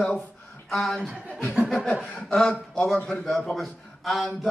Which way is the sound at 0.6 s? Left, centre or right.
Centre.